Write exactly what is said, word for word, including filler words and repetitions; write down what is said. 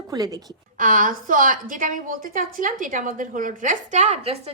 খুলে দেখি। সো যেটা আমি বলতে চাচ্ছিলাম যে এটা আমাদের হলো ড্রেসটা। ড্রেসটা।